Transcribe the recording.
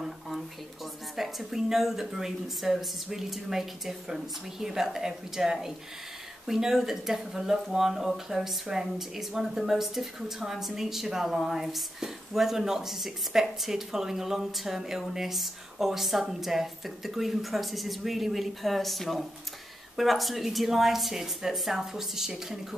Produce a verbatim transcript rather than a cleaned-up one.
On people. Perspective, we know that bereavement services really do make a difference. We hear about that every day. We know that the death of a loved one or a close friend is one of the most difficult times in each of our lives, whether or not this is expected following a long-term illness or a sudden death. The, the grieving process is really, really personal. We're absolutely delighted that South Worcestershire Clinical